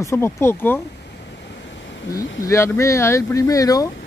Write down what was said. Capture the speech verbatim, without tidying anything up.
Somos pocos. Le armé a él primero.